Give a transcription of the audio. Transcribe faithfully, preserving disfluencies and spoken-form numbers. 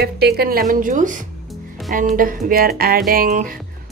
We have taken lemon juice and we are adding.